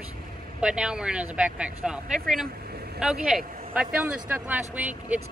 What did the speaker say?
But now I'm wearing it as a backpack style. Hey, Freedom. Okay, I filmed this duck last week. It's